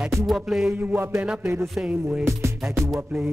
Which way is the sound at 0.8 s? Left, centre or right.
Right.